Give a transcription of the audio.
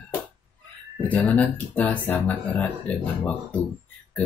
Perjalanan kita sangat erat dengan waktu.